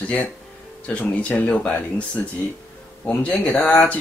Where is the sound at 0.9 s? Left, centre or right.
Centre.